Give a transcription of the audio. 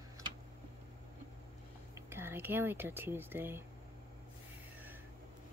God, I can't wait till Tuesday.